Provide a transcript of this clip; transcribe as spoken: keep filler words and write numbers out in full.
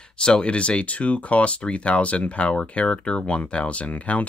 So it is a two cost three thousand power character, one thousand counter.